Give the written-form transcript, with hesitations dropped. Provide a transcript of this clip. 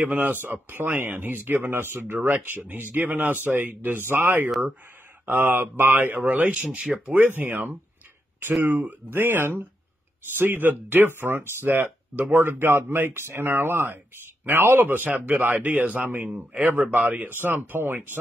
Given us a plan. He's given us a direction. He's given us a desire by a relationship with Him to then see the difference that the Word of God makes in our lives. Now, all of us have good ideas. I mean, everybody at some point,